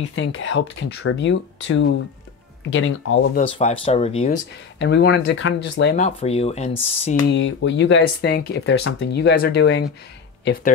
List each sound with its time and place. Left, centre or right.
0.1 s speech: left
3.3 s speech: centre
4.7 s speech: left
5.9 s speech: left
7.2 s speech: left